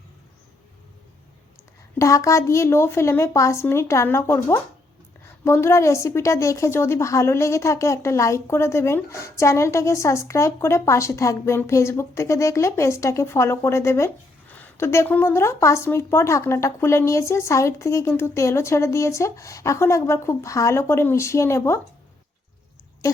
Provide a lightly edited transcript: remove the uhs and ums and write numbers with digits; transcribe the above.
ঢাকা দিয়ে লো ফ্লেমে 5 মিনিট রান্না করব। বন্ধুরা, রেসিপিটা দেখে যদি ভালো লেগে থাকে একটা লাইক করে দেবেন, চ্যানেলটাকে সাবস্ক্রাইব করে পাশে থাকবেন, ফেসবুক থেকে দেখলে পেজটাকে ফলো করে দেবেন। তো দেখুন বন্ধুরা, 5 মিনিট পর ঢাকনাটা খুলে নিয়েছে, সাইড থেকে কিন্তু তেলও ছেড়ে দিয়েছে। এখন একবার খুব ভালো করে মিশিয়ে নেব।